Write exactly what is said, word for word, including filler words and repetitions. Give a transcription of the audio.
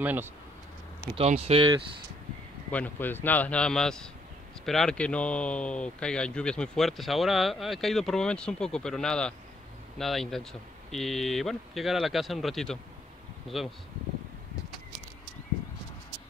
Menos. Entonces, bueno, pues nada, nada más esperar que no caigan lluvias muy fuertes. Ahora ha caído por momentos un poco, pero nada, nada intenso. Y bueno, llegar a la casa un ratito. Nos vemos.